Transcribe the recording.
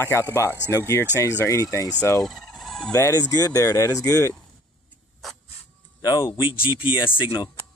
Out the box, no gear changes or anything. So that is good there. That is good. Oh, weak GPS signal.